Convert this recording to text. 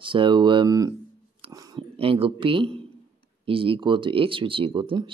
So angle P is equal to x, which is equal to